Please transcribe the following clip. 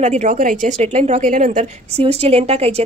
आधी ड्रॉ करायची आहे. Straight line draw केल्यानंतर स्लीव्सची लेंथ टाकायची.